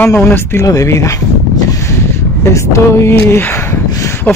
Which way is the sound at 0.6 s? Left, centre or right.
Left.